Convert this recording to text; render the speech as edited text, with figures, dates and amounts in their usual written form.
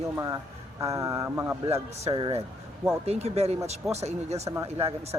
Mga vlog, Sir Red. Wow, thank you very much po sa inyo dyan sa mga Ilagan. Isa.